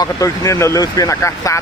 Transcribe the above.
កន្ទុយគ្នានៅលើស្ពានអាកាសផ្សារ។